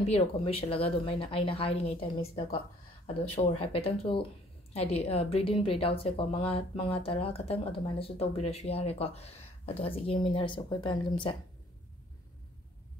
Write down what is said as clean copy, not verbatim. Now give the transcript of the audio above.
ꯈꯟꯕꯤꯔꯣꯀꯣ ꯃꯤꯠ ꯎꯏꯁꯤꯜꯂꯒ ꯑꯗꯨꯝ ꯑꯩꯅ ꯍꯥꯏꯔꯤꯉꯩ ꯇꯥꯏꯃꯤꯡꯁꯤꯗꯀꯣ꯫ ꯑꯗꯣ ꯁꯣꯔ ꯍꯥꯏꯐꯦꯠꯇꯪꯁꯨ ꯍꯥꯏꯗꯤ ꯕ꯭ꯔꯤꯠ ꯏꯟ ꯕ꯭ꯔꯤꯠ ꯑꯥꯎꯠꯁꯦꯀꯣ 5 5 10 ꯈꯛꯇꯪ ꯑꯗꯨꯃꯥꯏꯅꯁꯨ ꯇꯧꯕꯤꯔꯁꯨ ꯌꯥꯔꯦꯀꯣ꯫ ꯑꯗꯣ ꯍꯧꯖꯤꯛ ꯌꯦꯡꯃꯤꯟꯅꯔꯁꯦ ꯑꯩꯈꯣꯏ ꯄꯦꯟꯗꯨꯂꯝꯁꯦ꯫